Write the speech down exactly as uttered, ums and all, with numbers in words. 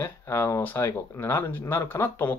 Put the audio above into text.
あの、最後、なる、なるかなと思っ